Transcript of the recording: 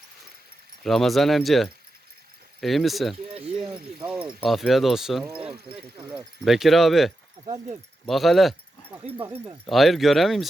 Ramazan amca, iyi misin? İyiyim, sağ ol. Afiyet olsun. Sağ ol, teşekkürler. Bekir abi, Efendim, bak hele. Bakayım bakayım ben. Hayır, göremeyim.